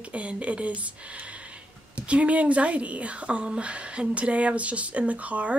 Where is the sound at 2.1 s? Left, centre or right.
Right.